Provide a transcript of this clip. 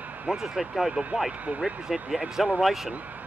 Once it's let go, the weight will represent the acceleration.